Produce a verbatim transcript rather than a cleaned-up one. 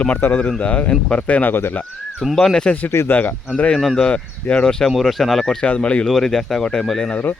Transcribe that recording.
ಮಾಡ್ತಾ ಇರೋದ್ರಿಂದ ಏನು ಕೊರತೆ ಏನಾಗೋದಿಲ್ಲ. ತುಂಬ ನೆಸೆಸಿಟಿ ಇದ್ದಾಗ, ಅಂದರೆ ಇನ್ನೊಂದು ಎರಡು ವರ್ಷ, ಮೂರು ವರ್ಷ, ನಾಲ್ಕು ವರ್ಷ ಆದಮೇಲೆ ಇಳುವರಿ ಜಾಸ್ತಿ ಆಗೋ ಟೈಮಲ್ಲಿ ಏನಾದರೂ.